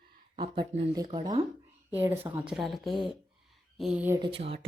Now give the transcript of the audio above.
అప్పటి నుండి కూడా 7 సంవత్సరాలకి 7 చోట్ల.